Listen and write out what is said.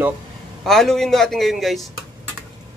Haluin natin ngayon guys.